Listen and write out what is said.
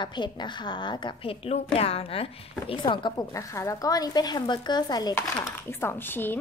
กเพชรนะคะกากเพชรรูปดาวนะ อีก 2 กระปุกนะคะ แล้วก็อันนี้เป็นแฮมเบอร์เกอร์ไซเลสค่ะ อีก 2 ชิ้น